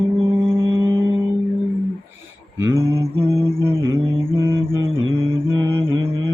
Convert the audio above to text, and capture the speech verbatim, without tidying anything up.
Mm-hmm.